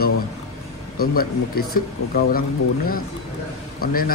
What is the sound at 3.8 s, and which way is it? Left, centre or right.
Speech, left.